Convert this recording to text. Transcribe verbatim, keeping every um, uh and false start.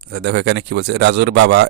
দেখো এখানে কি বলছে, রাজুর বাবা।